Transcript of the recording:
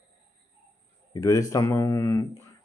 ఈ ధ్వజస్తంభం.